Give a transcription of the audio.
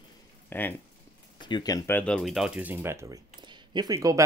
And you can pedal without using battery. If we go back